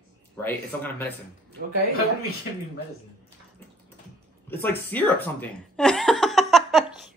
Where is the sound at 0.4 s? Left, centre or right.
Centre.